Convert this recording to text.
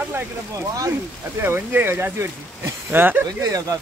ಅದೇ ಒಂಜೇ ಜಾಸ್ತಿ ಹೊಡ್ಸಿ ಒಂಜೇ.